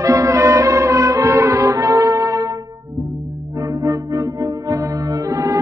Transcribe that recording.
(no speech)